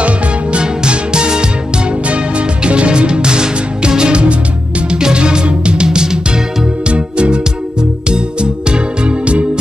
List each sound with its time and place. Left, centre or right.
0.0 s music: right
4.1 s music: right
5.9 s music: right
6.9 s music: right